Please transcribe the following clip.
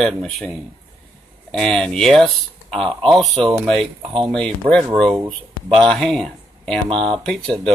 Machine. And yes, I also make homemade bread rolls by hand and my pizza dough.